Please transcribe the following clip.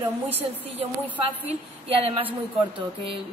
Muy sencillo, muy fácil y además muy corto, que